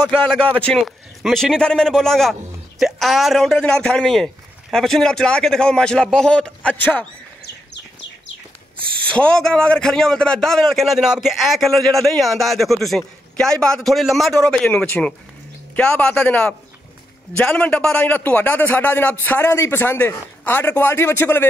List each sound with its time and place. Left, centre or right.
0.0 s a man's voice: centre
9.1 s a man's voice: centre
14.5 s a man's voice: centre